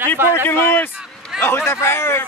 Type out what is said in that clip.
Keep working, Lewis. Oh, is that for Eric?